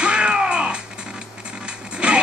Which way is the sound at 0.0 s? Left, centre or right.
Right.